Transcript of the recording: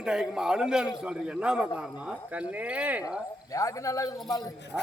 அழுந்தேன்னு சொல்றீங்க, என்னம்மா காரணம்? கண்ணே. பேக் நல்லா இருக்கு.